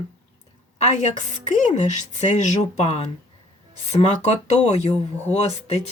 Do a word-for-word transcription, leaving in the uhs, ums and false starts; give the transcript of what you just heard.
А як скинеш цей жупан, смакотою вгостить.